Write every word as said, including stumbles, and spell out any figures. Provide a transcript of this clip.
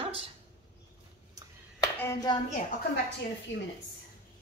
And um, yeah, I'll come back to you in a few minutes.